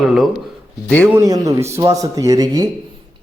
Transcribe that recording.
దేవుని యందు విశ్వాసత ఎరిగి.